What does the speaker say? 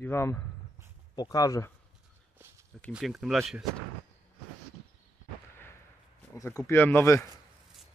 I wam pokażę, w jakim pięknym lesie jest. Zakupiłem nowy.